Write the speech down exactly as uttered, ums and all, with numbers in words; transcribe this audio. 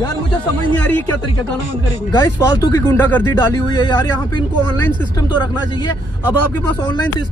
यार मुझे समझ नहीं आ रही है क्या तरीका, गाना बंद करेंगे। गाइस फालतू की गुंडागर्दी डाली हुई है यार यहाँ पे, इनको ऑनलाइन सिस्टम तो रखना चाहिए। अब आपके पास ऑनलाइन सिस्टम।